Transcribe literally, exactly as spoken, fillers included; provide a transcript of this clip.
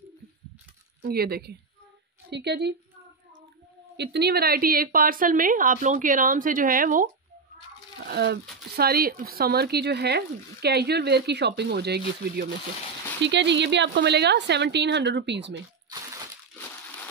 ये देखें, ठीक है जी, इतनी वैरायटी एक पार्सल में आप लोगों के आराम से जो है वो आ, सारी समर की जो है कैजुअल वेयर की शॉपिंग हो जाएगी इस वीडियो में से। ठीक है जी, ये भी आपको मिलेगा seventeen hundred rupees में।